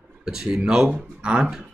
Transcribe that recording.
પછી 9, 8.